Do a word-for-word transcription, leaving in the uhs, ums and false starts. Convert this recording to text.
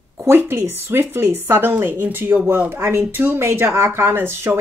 Quickly, swiftly, suddenly into your world. I mean, two major arcanas showing.